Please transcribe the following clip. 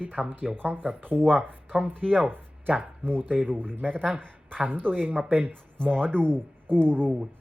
ที่ทำเกี่ยวข้องกับทัวร์ท่องเที่ยวจัดมูเตลูหรือแม้กระทั่งผันตัวเองมาเป็นหมอดูกูรู